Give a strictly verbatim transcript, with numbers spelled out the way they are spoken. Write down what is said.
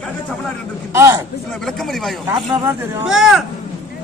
சமநாடு வந்திருக்கின்றேன். விளக்கம் அறிவாயோ? தெரியும்.